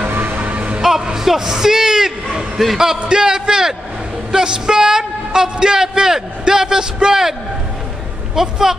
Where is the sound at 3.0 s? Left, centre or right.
Centre.